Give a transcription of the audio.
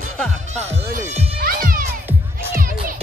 7.